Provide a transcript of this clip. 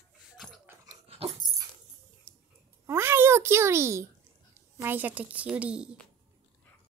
Why are you a cutie? Why are you such a cutie?